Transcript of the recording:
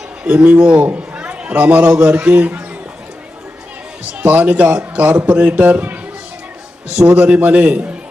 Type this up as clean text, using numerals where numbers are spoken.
MEO Ramarao గారికి, స్థానిక corporator సోదరిమణి.